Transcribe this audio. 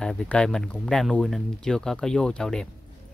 Tại vì cây mình cũng đang nuôi nên chưa có vô chậu đẹp.